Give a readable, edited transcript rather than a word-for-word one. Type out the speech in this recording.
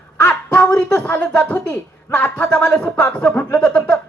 आत्तावर इथं चालत जात होती ना, आत्ताच आम्हाला असं पाकसं फुटलं तर.